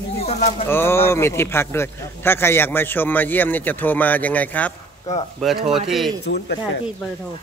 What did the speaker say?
โอ้มีที่พักด้วย ถ้าใครอยากมาชมมาเยี่ยมนี่จะโทรมายังไงครับ ก็ เบอร์โทรที่ 088 ที่เบอร์โทร